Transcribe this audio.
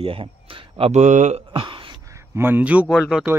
है। अब मंजू गोल्ड तो।